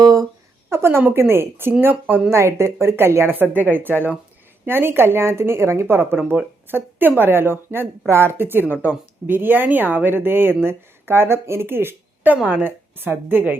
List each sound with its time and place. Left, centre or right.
0.0 s a sound: right
0.7 s a woman's voice: right
2.3 s a woman's voice: right